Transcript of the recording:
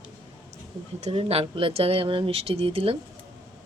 ভেতরে নারকেলের জায়গায় আমরা মিষ্টি দিয়ে দিলাম।